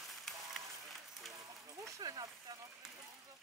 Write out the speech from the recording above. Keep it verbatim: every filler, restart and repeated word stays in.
Muscheln habe ich da noch drin von unserem.